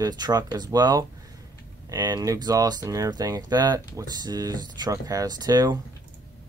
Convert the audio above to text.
The truck as well, and new exhaust and everything like that, which is the truck has too.